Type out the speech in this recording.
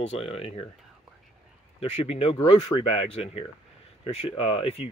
In here. There should be no grocery bags in here. There should, if you